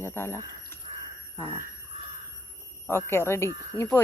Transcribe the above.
തല. ആ, okay, ready. ഇനി പോയി.